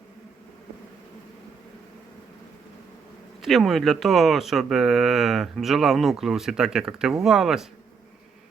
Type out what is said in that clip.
Підтримую для того, щоб бджола в нуклеусі так як активувалась.